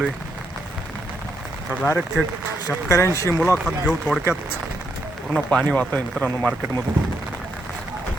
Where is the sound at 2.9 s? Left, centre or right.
Left.